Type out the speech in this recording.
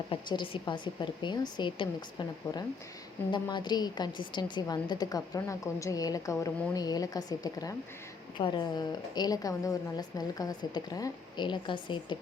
பச்சரிசி பாசிப்பருப்பையும் சேர்த்து மிக்ஸ் பண்ண போகிறேன். இந்த மாதிரி கன்சிஸ்டன்சி வந்ததுக்கப்புறம் நான் கொஞ்சம் ஏலக்காய், ஒரு 3 ஏலக்காய் சேர்த்துக்கிறேன். ஃபார் ஏலக்காய் வந்து ஒரு நல்ல ஸ்மெல்லுக்காக சேர்த்துக்கிறேன். ஏலக்காய் சேர்த்துட்டு.